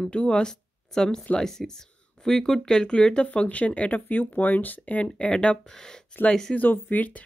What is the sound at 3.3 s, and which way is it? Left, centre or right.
Speech, left.